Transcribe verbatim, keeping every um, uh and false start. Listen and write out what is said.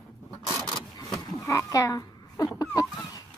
Hot girl.